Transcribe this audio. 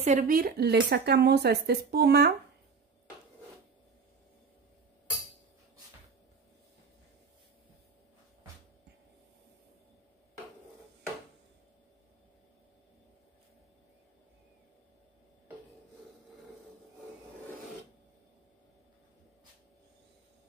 Servir, le sacamos a esta espuma.